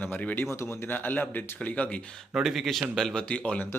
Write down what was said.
ಮರಿಬೇಡಿ ಮತ್ತು ಮುಂದಿನ ಎಲ್ಲ ಅಪ್ಡೇಟ್ಸ್ಗಳಿಗಾಗಿ ನೋಟಿಫಿಕೇಶನ್ ಬೆಲ್ ಒತ್ತಿ ಆಲ್ ಅಂತ.